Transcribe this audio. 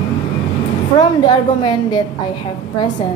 From the argument that I have present,